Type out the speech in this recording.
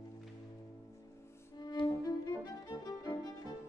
(no speech)